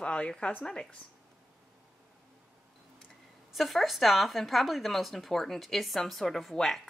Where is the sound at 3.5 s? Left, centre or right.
Centre.